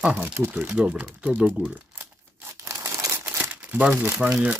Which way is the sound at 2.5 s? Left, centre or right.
Right.